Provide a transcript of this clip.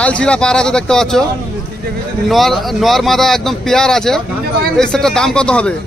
লালচিরা পার আছে দেখতে পাচ্ছ, নর মাদা একদম পেয়ার আছে। এই সেটটার দাম কত হবে?